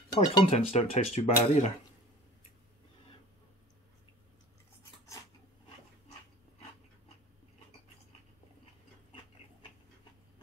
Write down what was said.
Pie contents don't taste too bad either.